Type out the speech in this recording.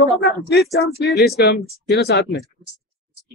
Please come, please. Please come, तीनों साथ में।